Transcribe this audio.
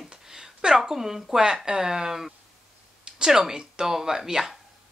Però comunque ce lo metto, via.